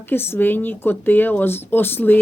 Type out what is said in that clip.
Свині, коти, осли.